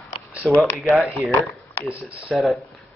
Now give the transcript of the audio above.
So what we got here is it's set up.